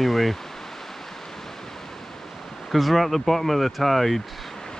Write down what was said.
Anyway, because we're at the bottom of the tide.